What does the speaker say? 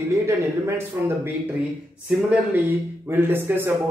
Delete an elements from the B tree. Similarly, we'll discuss about